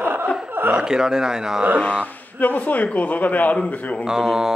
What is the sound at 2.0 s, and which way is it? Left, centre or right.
Speech, left.